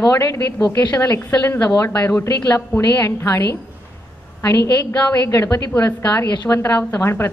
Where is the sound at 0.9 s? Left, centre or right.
Left.